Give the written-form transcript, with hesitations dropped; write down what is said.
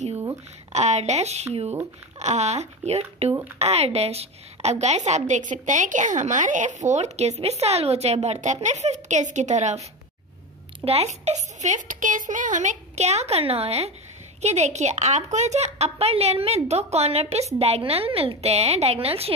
U R dash U R U to R dash. अब guys आप देख सकते हैं कि हमारे फोर्थ केस भी सॉल्व हो जाए। बढ़ते हैं अपने फिफ्थ केस की तरफ। गाइस इस फिफ्थ केस में हमें क्या करना है कि देखिए आपको जो अपर लेयर में दो corner piece diagonal मिलते हैं, डायगोनल।